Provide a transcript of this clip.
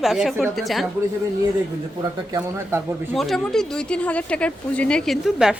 ব্যবসা করতে চান, স্যাম্পল হিসেবে নিয়ে দেখবেন যে প্রোডাক্টটা কেমন হয়, তারপর বেশি করে মোটামুটি 2-3 হাজার টাকার পুঁজি নিয়ে কিন্তু ব্যবসা।